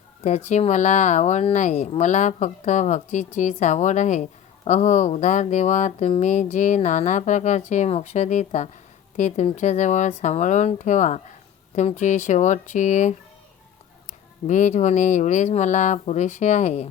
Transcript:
त्याची मला आवड नाही. मला फक्त भक्तीचीच आवड आहे. अहो उदार देवा, तुम्ही जे नाना प्रकारचे मोक्ष देता ते तुमच्याजवळ सांभाळून ठेवा. तुमची शेवटची भेट होणे एवढेच मला पुरेसे आहे.